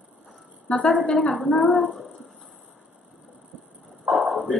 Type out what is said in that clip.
No sé si tienen alguna duda.